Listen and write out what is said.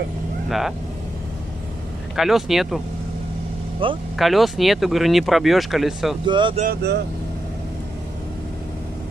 Да. Колес нету. А? Колес нету, говорю, не пробьешь колесо. Да.